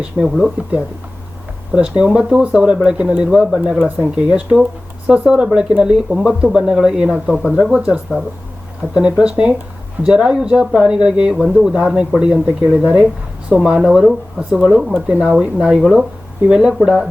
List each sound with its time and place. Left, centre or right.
0.1 s speech: right
1.7 s speech: centre
2.0 s speech: centre
3.8 s speech: right; by 14.9 s centre
14.9 s speech: centre